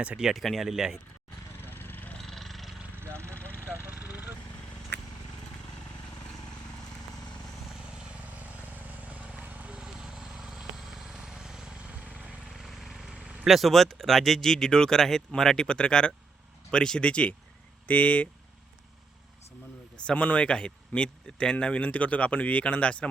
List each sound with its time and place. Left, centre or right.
0.0 s speech: right
0.3 s speech: centre
1.6 s a sound: left
2.1 s vehicle: centre
3.0 s a sound: right
3.3 s a sound: left
3.8 s a sound: right
8.4 s vehicle: right
9.7 s vehicle: centre
11.9 s vehicle: right
12.5 s vehicle: centre
13.4 s speech: centre; by 18.3 s left
20.1 s speech: left